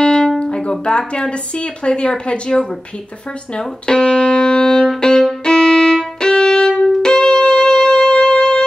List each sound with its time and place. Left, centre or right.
0.0 s music: left
0.4 s speech: left
3.5 s music: left
5.4 s violin: left